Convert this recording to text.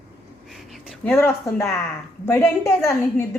నిద్ర వస్తుందా? బడి అంటే చాలు నీకు నిద్ర.